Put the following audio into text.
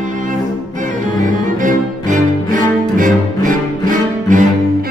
(no speech)